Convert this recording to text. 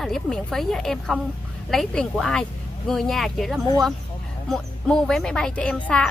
Clip miễn phí với em không lấy tiền của ai. Người nhà chỉ là mua vé máy bay cho em xa.